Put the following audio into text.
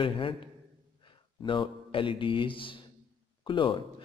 Hand. Now LED is clone.